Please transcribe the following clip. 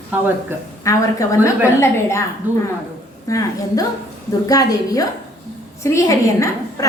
ಆವರ್ಕ. ಆವರ್ಕವನ್ನು ಕೊಲ್ಲಬೇಡ. ಕೊಲ್ಲಬೇಡ. ದೂರ ಮಾಡು. ಎಂದು ದುರ್ಗಾದೇವಿಯು ಶ್ರೀಹರಿಯನ್ನ.